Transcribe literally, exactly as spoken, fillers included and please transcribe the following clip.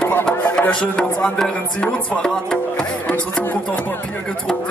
Lächeln uns an, während sie uns verraten. Unsere Zukunft auf Papier gedruckt.